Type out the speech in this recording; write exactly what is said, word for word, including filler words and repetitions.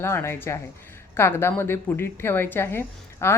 आणायचे आहे. कागदामध्ये पुडीत ठेवायचे आहे.